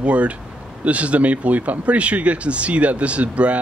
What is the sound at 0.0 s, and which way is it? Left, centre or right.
Speech, right.